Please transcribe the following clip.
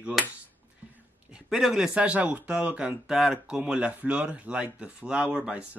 Espero que les haya gustado cantar Como la Flor, Like the Flower by.